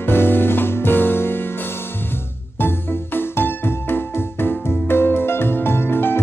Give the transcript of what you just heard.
(no speech)